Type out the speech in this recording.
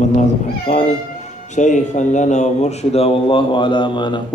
ناظم حقاني شيخا لنا ومرشدا، والله على ما نقول.